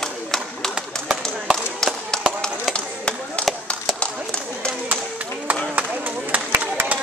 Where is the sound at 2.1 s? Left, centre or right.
Centre.